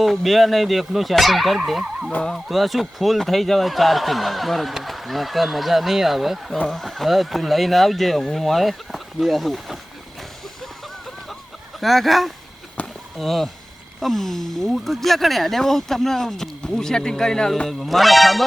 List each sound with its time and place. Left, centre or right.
0.0 s speech: centre
10.2 s vehicle: centre
11.8 s speech: centre
12.8 s a sound: centre
13.1 s speech: centre